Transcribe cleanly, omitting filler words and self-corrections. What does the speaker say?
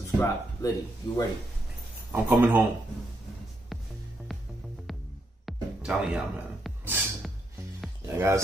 Subscribe. Liddy, you ready? I'm coming home. I'm telling y'all, man. I got.